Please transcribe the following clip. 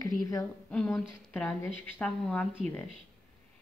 Incrível um monte de tralhas que estavam lá metidas.